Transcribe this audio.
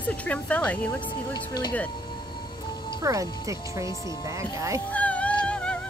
He's a trim fella. He looks really good. For a Dick Tracy bad guy.